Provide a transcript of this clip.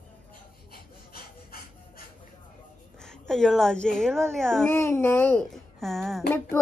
Yuav lom zem luaj li os. Hả?